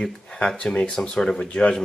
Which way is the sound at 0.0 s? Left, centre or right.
Centre.